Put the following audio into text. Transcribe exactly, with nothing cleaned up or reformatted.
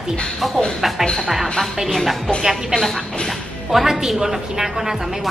จีนอะก็คงแบบไป start up ปะไปเรียนแบบโปรแกรมที่เป็นภาษาอังกฤษอะเพราะว่าถ้าจีนล้วนแบบทีน่าก็น่าจะไม่ไหว